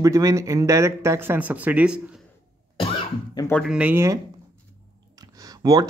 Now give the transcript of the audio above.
Between indirect tax and subsidies important नहीं है। What